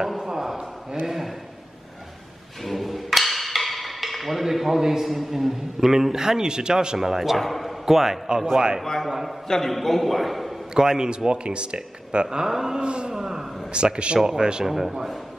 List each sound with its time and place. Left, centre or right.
0.0 s a sound: centre
1.0 s a man's voice: centre
2.6 s speech: centre
7.0 s a man's voice: centre
7.3 s a man's voice: centre
8.8 s a man's voice: centre
10.7 s speech: centre
12.4 s a man's voice: centre
12.8 s speech: right
13.1 s a man's voice: centre
13.7 s a man's voice: right; by 15.1 s centre